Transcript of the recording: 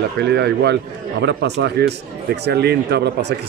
La pelea igual, habrá pasajes de que sea lenta, habrá pasajes.